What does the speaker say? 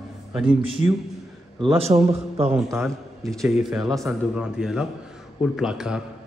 غادي نمشيو la chambre parentale اللي حتى هي فيها la salle de bain ديالها والبلاكار.